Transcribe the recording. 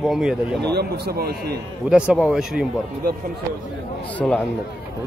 400 ده يا جماعة. اللي جنبه ب 27. وده 27 برضه. وده ب 25. الصلاة على النبي.